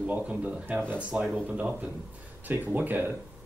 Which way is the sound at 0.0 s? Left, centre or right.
Centre.